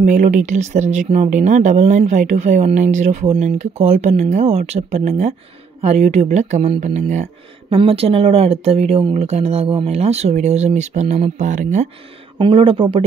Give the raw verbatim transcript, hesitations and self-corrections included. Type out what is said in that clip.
மேலும் டீட்டெயில்ஸ் தெரிஞ்சுக்கணும் அப்படின்னா double nine five two five one nine zero four நைனுக்கு கால் பண்ணுங்கள், வாட்ஸ்அப் பண்ணுங்கள், ஆர் யூடியூப்பில் கமெண்ட் பண்ணுங்கள். நம்ம சேனலோட அடுத்த வீடியோ உங்களுக்கானதாகவும் அமையலாம். ஸோ வீடியோஸை மிஸ் பண்ணாமல் பாருங்கள். உங்களோட ப்ராப்பர்ட்டி.